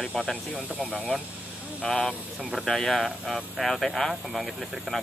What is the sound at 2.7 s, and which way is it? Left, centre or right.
Speech, centre.